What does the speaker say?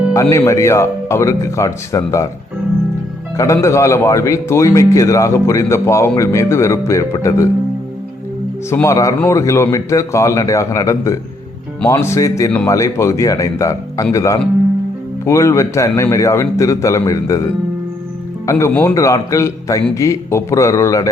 அன்னை மரியா அவருக்கு காட்சி தந்தார். கடந்த கால வாழ்வில் தூய்மைக்கு எதிராக புரிந்த பாவங்கள் மீது வெறுப்பு ஏற்பட்டது. சுமார் 600 கிலோமீட்டர் கால்நடையாக நடந்து மான்ஸ்ரேத் என்னும் மலைப்பகுதியை அடைந்தார். அங்குதான் புகழ்பெற்ற அன்னை மரியாவின் திருத்தலம் இருந்தது. அங்கு 3 நாட்கள் தங்கி ஒப்புரவு.